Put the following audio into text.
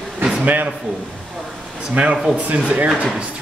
This manifold. This manifold sends air to these